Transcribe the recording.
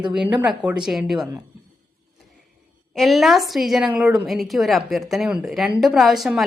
വീണ്ടും റെക്കോർഡ് ചെയ്യേണ്ടി വന്നു. എല്ലാ സ്ത്രീജനങ്ങളോടും എനിക്ക് ഒരു അഭ്യർത്ഥനയുണ്ട്. 2 പ്രാവശ്യം.